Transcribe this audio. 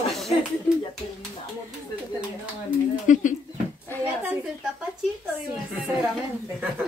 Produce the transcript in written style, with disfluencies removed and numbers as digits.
Ya terminamos, dice el video. Métanse el tapachito, digo. Sinceramente.